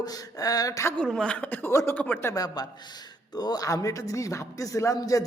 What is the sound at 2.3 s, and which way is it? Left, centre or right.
A man's voice, left.